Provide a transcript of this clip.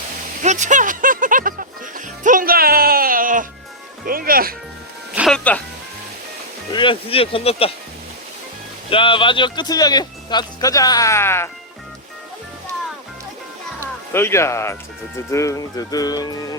도착! 통과! 통과! 살았다. 우리가 드디어 건넜다. 자, 마지막 끝을 향해 가자! 돌격! 두두두둥 두둥.